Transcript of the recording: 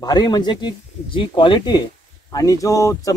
भारी म्हणजे की जी क्वालिटी आहे आणि जो.